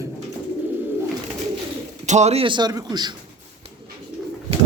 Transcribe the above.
Tarihi eser bir kuş.